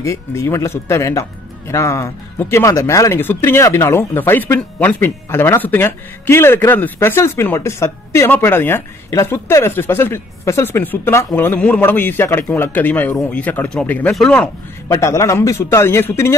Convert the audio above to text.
இந்த ஈவெண்ட்ல சுத்த வேண்டாம். ஏன்னா முக்கியமா அந்த மேல நீங்க சுத்துறீங்க அப்படின்னாலும் இந்த 5 ஸ்பின் 1 ஸ்பின் அதை வேணா சுத்துங்க. கீழே இருக்கிற அந்த ஸ்பெஷல் ஸ்பின் மட்டும் சத்தியமா போயிடாதீங்க. ஏன்னா சுத்த waste. Special spin சுத்தினா உங்களுக்கு வந்து 3 மடங்கு ஈஸியா கிடைக்கும், லக் அதிகமா வரும், ஈஸியா கிடைச்சிரும் அப்படிங்கிற மாதிரி சொல்லுவாங்க. பட் அதெல்லாம் நம்பி சுத்தாதீங்க. சுத்தினீங்க.